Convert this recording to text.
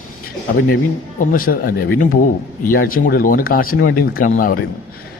അപ്പം നെവിൻ നെവിനും പോവും, ഈ ആഴ്ചയും കൂടെ ഉള്ളൂ. ഓന് കാശിന് വേണ്ടി നിൽക്കുകയാണെന്നാണ് പറയുന്നത്.